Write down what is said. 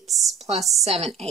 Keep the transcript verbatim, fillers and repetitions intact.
Plus seven.